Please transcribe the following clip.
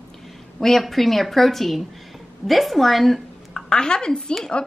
We have Premier Protein. This one, I haven't seen, oh,